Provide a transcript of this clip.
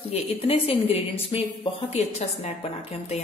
ये इतने से इंग्रेडिएंट्स में एक बहुत ही अच्छा स्नैक बना के हम तैयार।